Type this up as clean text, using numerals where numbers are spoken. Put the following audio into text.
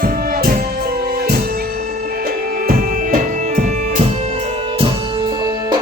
(no speech)